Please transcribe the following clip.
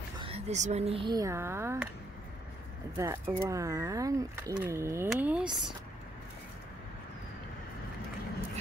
This one here, that one is.